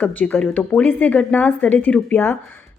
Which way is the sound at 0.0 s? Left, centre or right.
Left.